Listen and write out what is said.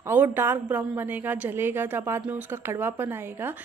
और dark brown बनेगा, जलेगा, तब बाद में उसका कड़वापन आएगा।